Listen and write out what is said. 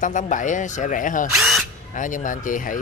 887 sẽ rẻ hơn. Nhưng mà anh chị hãy.